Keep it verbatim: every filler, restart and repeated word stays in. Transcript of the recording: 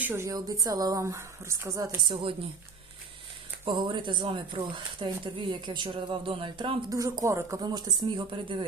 Що ж, я обіцяла вам розказати сьогодні, поговорити з вами про те інтерв'ю, яке вчора давав Дональд Трамп. Дуже коротко, ви можете самі його передивитися.